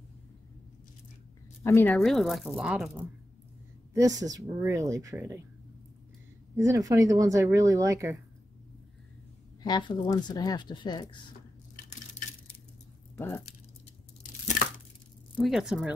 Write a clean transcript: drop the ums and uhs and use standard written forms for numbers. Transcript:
I mean, I really like a lot of them. This is really pretty. Isn't it funny the ones I really like are half of the ones that I have to fix? But we got some really